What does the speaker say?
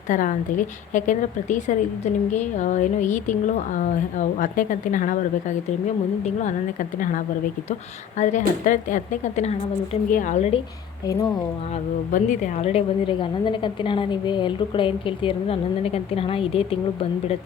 ಹಾಕ್ತಾರಾ ಅಂತೇಳಿ. ಯಾಕೆಂದರೆ ಪ್ರತಿ ಸರಿ ಇದ್ದಿದ್ದು ನಿಮಗೆ ಏನು ಈ ತಿಂಗಳು 10ನೇ ಕಂತಿನ ಹಣ ಬರಬೇಕಾಗಿತ್ತು, ನಿಮಗೆ ಮುಂದಿನ ತಿಂಗಳು 11ನೇ ಕಂತಿನ ಹಣ ಬರಬೇಕಿತ್ತು. ಆದರೆ 10ನೇ ಕಂತಿನ ಹಣ ಬಂದುಬಿಟ್ಟು ನಿಮಗೆ ಆಲ್ರೆಡಿ ಏನೋ ಬಂದಿದೆ, ಆಲ್ರೆಡಿ ಬಂದಿದೆ. ಈಗ 11ನೇ ಕಂತಿನ ಹಣ ನೀವು ಎಲ್ಲರೂ ಕೂಡ ಏನು ಕೇಳ್ತೀರ ಅಂದರೆ 11ನೇ ಕಂತಿನ ಹಣ ಇದೇ ತಿಂಗಳು ಬಂದುಬಿಡುತ್ತೆ.